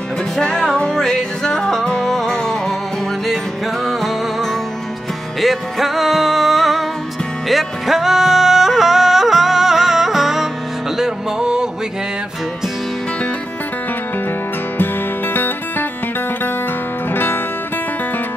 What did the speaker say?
But town rages on, and it becomes, it becomes, it becomes a little more than we can fix.